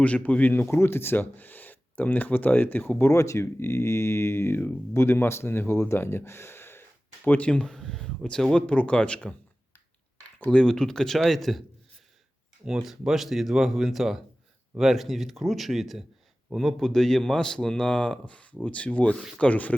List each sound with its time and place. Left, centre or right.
0.0 s speech: left
0.6 s speech: left
3.0 s speech: left
7.3 s speech: left
10.5 s a man's voice: centre
12.6 s a man's voice: centre; by 19.7 s left